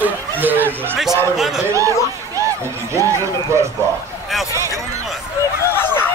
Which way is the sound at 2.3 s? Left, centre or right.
Right.